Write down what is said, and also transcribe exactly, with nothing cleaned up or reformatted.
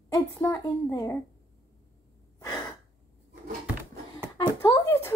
It's not in there. I told you to.